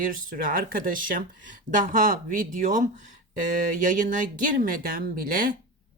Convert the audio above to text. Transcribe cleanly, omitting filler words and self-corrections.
Bir sürü arkadaşım daha videom yayına girmeden bile.